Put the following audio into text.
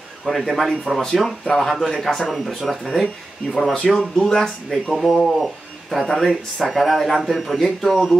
con el tema de la información, trabajando desde casa con impresoras 3D, información, dudas de cómo tratar de sacar adelante el proyecto,